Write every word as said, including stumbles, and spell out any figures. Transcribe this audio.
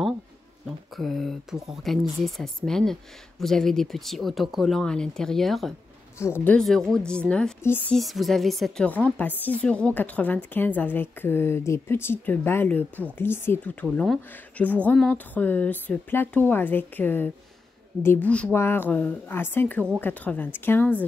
Donc euh, pour organiser sa semaine, vous avez des petits autocollants à l'intérieur pour deux euros dix-neuf. Ici, vous avez cette rampe à six euros quatre-vingt-quinze avec euh, des petites balles pour glisser tout au long. Je vous remontre euh, ce plateau avec euh, des bougeoirs à cinq euros quatre-vingt-quinze.